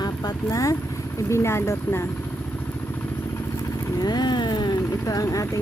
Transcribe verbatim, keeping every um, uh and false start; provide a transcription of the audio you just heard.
Apat na ibinalot na. Yan. Ito ang ating